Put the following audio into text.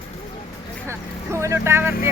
ઓલો ટાવર.